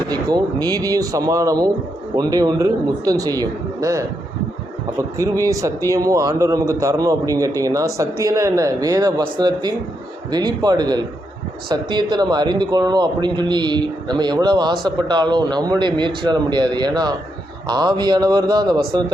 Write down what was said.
நீதியும் சமாதானமும் ஒன்றை ஒன்று முத்தம் செய்யும். என்ன? அப்போ கிருபையும் சத்தியமும் ஆண்டவர் நமக்கு தரணும் அப்படின்னு கேட்டிங்கன்னா, சத்தியம்னா என்ன? வேத வசனத்தின் வெளிப்பாடுகள். சத்தியத்தை நம்ம அறிந்து கொள்ளணும் அப்படின்னு சொல்லி நம்ம எவ்வளவு ஆசைப்பட்டாலும் நம்மளுடைய முயற்சியால முடியாது. ஏன்னா ஆவியானவர் தான் அந்த வசனத்தை.